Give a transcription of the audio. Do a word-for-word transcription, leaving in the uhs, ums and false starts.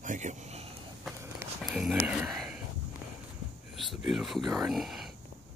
Thank you. And there is the beautiful garden.